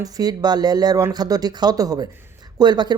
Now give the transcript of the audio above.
Feed বা layer one খাদ্যটি খাওয়াতে হবে। কোয়েল পাখির।